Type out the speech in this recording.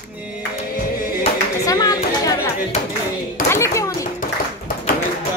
سمع. خليكي هونيك.